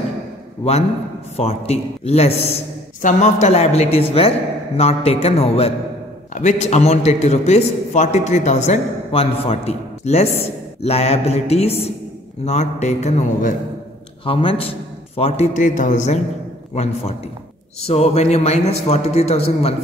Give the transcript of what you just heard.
43,140 less some of the liabilities were not taken over, which amounted to rupees 43,140. Less liabilities not taken over. How much? 43,140. So when you minus 43,140